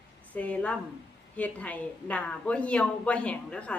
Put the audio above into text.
เซรั่มเฮ็ดให้หน้าบ่เหี่ยวบ่แห้งเด้อค่ะ